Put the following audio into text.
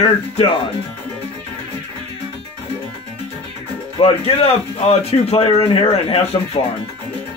You're done. But get a two-player in here and have some fun.